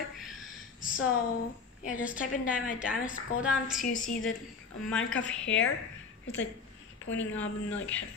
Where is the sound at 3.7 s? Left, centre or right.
Left.